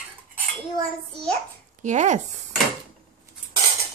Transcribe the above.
You want to see it? Yes.